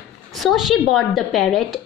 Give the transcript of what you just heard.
So she bought the parrot.